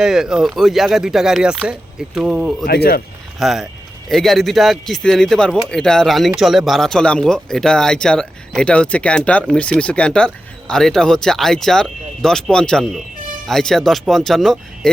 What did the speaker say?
ওই জায়গায় দুইটা গাড়ি আছে একটু ওদিকে। হ্যাঁ, এই গাড়ি দুইটা কিস্তিতে নিতে পারবো। এটা রানিং চলে, ভাড়া চলে আমগো। এটা আইচার, এটা হচ্ছে ক্যান্টার, মির্সি মিসু ক্যান্টার। আর এটা হচ্ছে আইচার 1055, আইচার 1055।